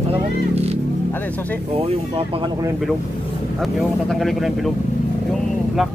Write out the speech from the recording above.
Alam mo? Ano yun, susi? Oo, yung papangano ko na yung bilog. Yung tatanggalin ko na yung bilog. Yung lock.